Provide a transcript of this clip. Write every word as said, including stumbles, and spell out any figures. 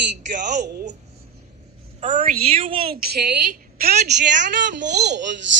Go. Are you okay? Pajama Moles.